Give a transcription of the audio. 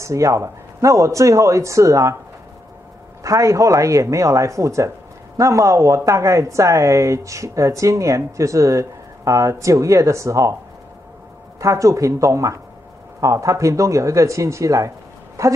吃药了。那我最后一次啊，他后来也没有来复诊。那么我大概在今年就是9月的时候，他住屏东嘛，他屏东有一个亲戚来，他。